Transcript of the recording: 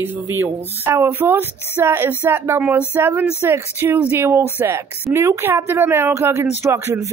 Reveals. Our first set is set number 76206, New Captain America Construction.